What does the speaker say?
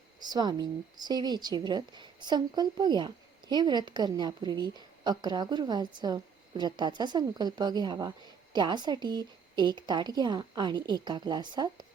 स्वामी सेवेचे व्रत संकल्प घ्या. हे व्रत करण्यापूर्वी 11 गुरुवारचं व्रताचा संकल्प घ्यावा. त्यासाठी एक ताट घ्या आणि एका ग्लासात.